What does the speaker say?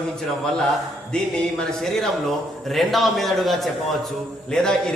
నిర్వహించడం వల్ల దీన్ని మన శరీరంలో రెండవ మెదడుగా చెప్పవచ్చు. లేదా ఈ